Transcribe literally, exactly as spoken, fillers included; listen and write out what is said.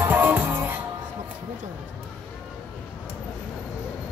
막 두 번째 하는 것 같은데.